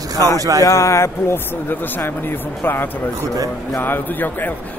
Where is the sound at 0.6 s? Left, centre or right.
Left.